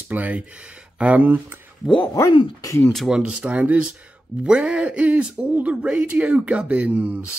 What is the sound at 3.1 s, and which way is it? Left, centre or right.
Speech, centre.